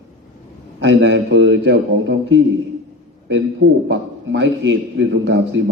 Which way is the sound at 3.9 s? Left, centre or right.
Right.